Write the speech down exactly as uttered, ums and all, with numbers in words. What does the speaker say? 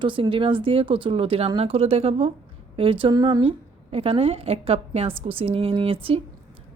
চিংড়ি মাছ দিয়ে কচুরলতি রান্না করে দেখাবো। এর জন্য আমি এখানে এক কাপ পেঁয়াজ কুচি নিয়ে নিয়েছি।